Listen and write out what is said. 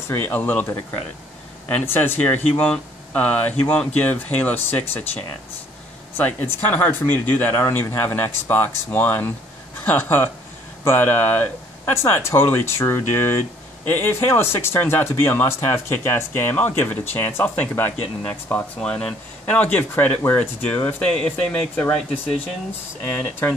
3 a little bit of credit. And it says here he won't give Halo 6 a chance. It's like, it's kind of hard for me to do that. I don't even have an Xbox One. But that's not totally true, dude. If Halo 6 turns out to be a must-have kick-ass game, I'll give it a chance. I'll think about getting an Xbox One, and I'll give credit where it's due. If they make the right decisions and it turns